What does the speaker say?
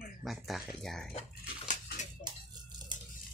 บ้านตากับยาย